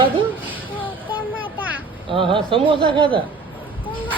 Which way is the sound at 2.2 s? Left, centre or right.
Centre.